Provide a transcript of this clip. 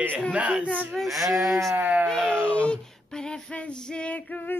Trazendo a vocês aí para fazer com